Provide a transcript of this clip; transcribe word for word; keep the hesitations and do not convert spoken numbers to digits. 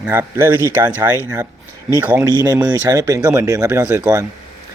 นะครับและวิธีการใช้นะครับ มีของดีในมือใช้ไม่เป็นก็เหมือนเดิมครับพี่น้องเกษตรกร